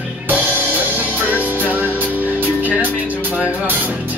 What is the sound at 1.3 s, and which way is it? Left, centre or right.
Music, right.